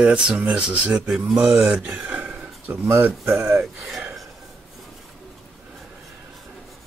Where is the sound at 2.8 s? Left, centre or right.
Right.